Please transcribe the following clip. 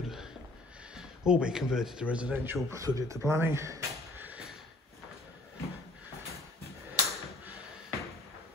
All be converted to residential, subject to planning.